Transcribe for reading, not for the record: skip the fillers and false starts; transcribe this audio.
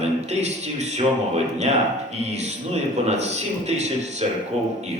Адвентистів сьомого дня і існує понад 7 тисяч церков і